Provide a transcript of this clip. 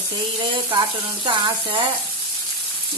செய்து காட்டணும்னு தான் ஆசை.